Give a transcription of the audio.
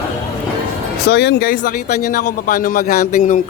So yun guys, nakita niyo na kung paano mag-hunting nung